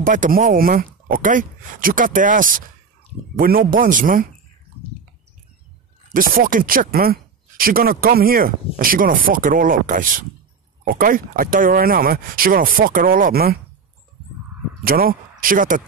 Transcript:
By tomorrow, man. Okay? You got the ass with no buns, man. This fucking chick, man. She gonna come here and she gonna fuck it all up, guys. Okay? I tell you right now, man. She gonna fuck it all up, man. You know? She got the